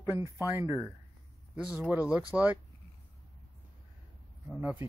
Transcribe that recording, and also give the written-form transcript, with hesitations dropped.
OpenFinder. This is what it looks like. I don't know if you